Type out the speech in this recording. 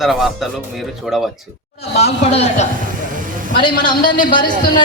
వార్తలు మీరు చూడవచ్చు. బాగుపడదట. మరి మన అందరినీ భరిస్తున్న.